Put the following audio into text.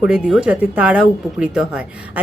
করে দিও, যাতে তারাও উপকৃত হয়। আর